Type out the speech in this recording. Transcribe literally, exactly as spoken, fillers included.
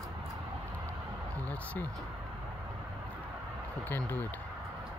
Let's see who can do it.